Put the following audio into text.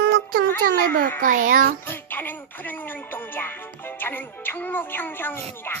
청목청청을 볼 거예요. 불타는 푸른 눈동자. 저는 청목형성입니다.